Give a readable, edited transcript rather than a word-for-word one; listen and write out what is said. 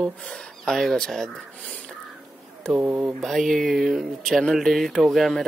आएगा शायद। तो भाई चैनल डिलीट हो गया मेरा।